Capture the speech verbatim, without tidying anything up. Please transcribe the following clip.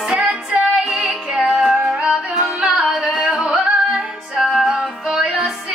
Said take care of your mother, watch out for your